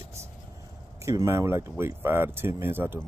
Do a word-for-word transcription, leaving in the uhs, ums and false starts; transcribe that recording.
Keep in mind, we like to wait five to ten minutes after.